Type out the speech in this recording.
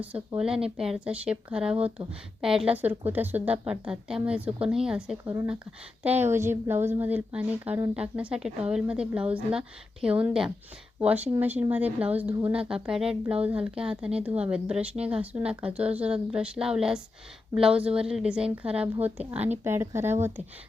सुकवल्याने पॅडचा shape खराब होतो. पॅडला सुरकुत्यासुद्धा पडतात. त्यामुळे चुकूनही असे करू नका. त्याऐवजी ब्लाऊजमधील पाणी काढून टाकण्यासाठी टॉवेलमध्ये ब्लाऊजला ठेवून द्या. वॉशिंग मशीनमध्ये ब्लाऊज धुवू नका. पॅडेड ब्लाऊज हलक्या हाताने धुवावेत. ब्रशने घासू नका. जोरजोरात ब्रश लावल्यास ब्लाऊजवरील डिझाईन खराब होते आणि पॅड खराब होते.